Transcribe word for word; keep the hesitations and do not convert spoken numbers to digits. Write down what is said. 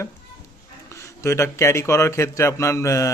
তো এটা ক্যারি করার ক্ষেত্রে আপনার।